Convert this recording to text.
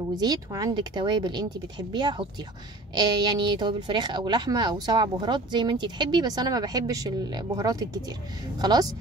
وزيت، وعندك توابل انت بتحبيها حطيها، يعني توابل فراخ أو لحمه أو سبع بهارات زي ما انت تحبي، بس أنا ما بحبش البهارات الكتير. خلاص.